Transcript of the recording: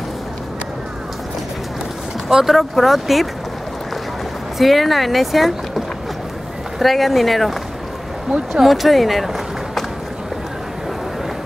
Otro pro tip, si vienen a Venecia, traigan dinero. Mucho. Mucho dinero.